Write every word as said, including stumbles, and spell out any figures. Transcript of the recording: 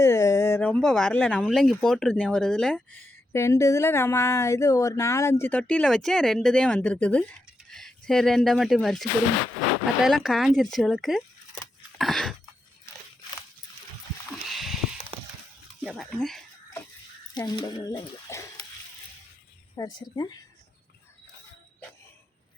ரொம்ப வரலை. நான் முள்ளங்கி போட்டிருந்தேன் ஒரு இதில், ரெண்டு இதில் நான் இது ஒரு நாலஞ்சு தொட்டியில் வச்சேன், ரெண்டு தான் வந்திருக்குது. சரி, ரெண்டை மட்டும் பறிச்சுக்கிறோம். மற்றதெல்லாம் காஞ்சிருச்சு விளக்கு. இங்கே பாருங்க, ரெண்டு முள்ளங்கி பறிச்சிருக்கேன்.